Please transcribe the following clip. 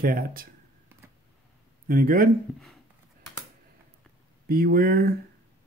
Cat. Any good? Beware.